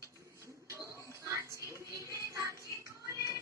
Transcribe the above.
মৌমাছি ভিড়ে গাছে।